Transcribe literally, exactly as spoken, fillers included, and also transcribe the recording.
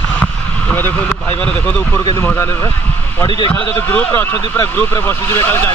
ଏବେ ଦେଖନ୍ତୁ ଭାଇମାନେ, ଦେଖନ୍ତୁ ଉପରୁ କେମିତି ମଜା ନେବେ ପଡ଼ିକି। ଏକାଳେ ଯଦି ଗ୍ରୁପ୍ରେ ଅଛନ୍ତି, ପୁରା ଗ୍ରୁପ୍ରେ ବସିଯିବେ ଏକାଳେ।